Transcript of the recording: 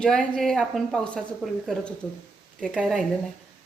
Enjoy जे आपण पावसाचं पूर्वी करत होतो ते काय राहिलं नाही.